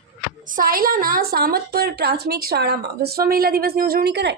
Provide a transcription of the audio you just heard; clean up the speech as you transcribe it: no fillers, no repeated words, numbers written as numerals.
સાયલાના સામતપર પ્રાથમિક શાળામાં વિશ્વ મહિલા દિવસની ઉજવણી કરાઈ.